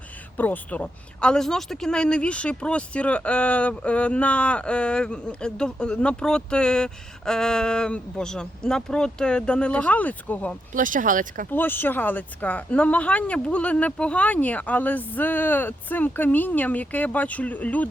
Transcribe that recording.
Простору. Але знову ж таки найновіший простір напроти, Боже, напроти Данила Галицького. Площа Галицька. Площа Галицька. Намагання були непогані, але з цим камінням, яке я бачу, люди.